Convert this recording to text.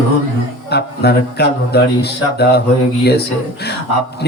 আপনার কালো দাড়ি সাদা হয়ে গিয়েছে, আপনি।